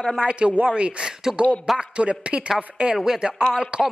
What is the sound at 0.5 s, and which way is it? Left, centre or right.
Speech, right.